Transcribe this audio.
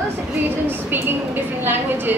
Regions speaking different languages.